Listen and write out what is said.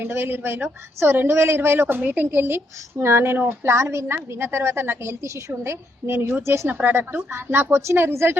2020లో. So 2020లో ఒక మీటింగ్కి వెళ్ళి నేను ప్లాన్ విన్న తర్వాత నాకు హెల్త్ ఇష్యూ ఉండే. నేను యూజ్ చేసిన ప్రోడక్ట్ నాకు వచ్చిన రిజల్ట్.